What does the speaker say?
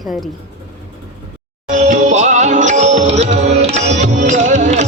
Hari. Pandurang.